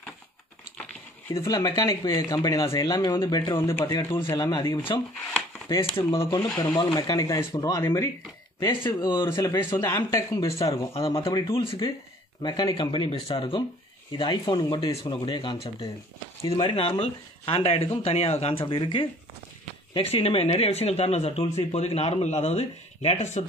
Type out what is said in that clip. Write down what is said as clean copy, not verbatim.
இது ஃபுல்லாக mechanic company தான் சார். எல்லாமே வந்து பெட்டர் வந்து பார்த்தீங்கன்னா டூல்ஸ் எல்லாமே அதிகபட்சம் பேஸ்ட்டு முதற்கொண்டு பெரும்பாலும் மெக்கானிக் தான் யூஸ் பண்ணுறோம். அதேமாதிரி பேஸ்ட்டு ஒரு சில பேஸ்ட் வந்து ஆம்டெக்கும் பெஸ்ட்டாக இருக்கும். அதை மற்றபடி டூல்ஸுக்கு மெக்கானிக் கம்பெனி பெஸ்ட்டாக இருக்கும். இது ஐஃபோனுக்கு மட்டும் யூஸ் பண்ணக்கூடிய கான்செப்ட். இது மாதிரி நார்மல் ஆண்ட்ராய்டுக்கும் தனியாக கான்செப்ட் இருக்குது. நெக்ஸ்ட் இனிமேல் நிறைய விஷயங்கள் தரணும் சார் டூல்ஸ். இப்போதைக்கு நார்மல், அதாவது லேட்டஸ்ட்.